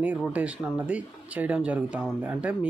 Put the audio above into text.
Rotation అన్నది చేయడం జరుగుతూ ఉంది. అంటే మీ